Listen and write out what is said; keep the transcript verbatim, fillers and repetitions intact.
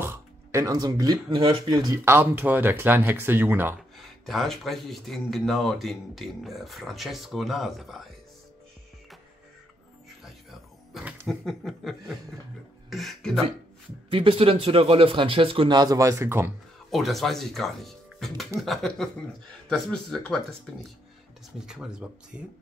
In unserem geliebten Hörspiel Die Abenteuer der kleinen Hexe Juna. Da spreche ich den, genau, den, den äh, Francesco Naseweiß. Schleichwerbung. Genau. Wie, wie bist du denn zu der Rolle Francesco Naseweiß gekommen? Oh, das weiß ich gar nicht. Das müsste, guck mal, das bin ich. Das bin ich. Kann man das überhaupt sehen?